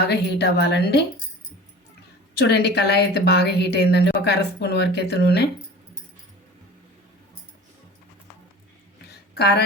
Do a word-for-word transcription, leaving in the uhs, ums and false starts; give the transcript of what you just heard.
బాగా హీట్ అవ్వాలండి. చూడండి, కళాయి అయితే బాగా హీట్ అయిందండి. ఒక అర స్పూన్ వరకు అయితే నూనె, కారం.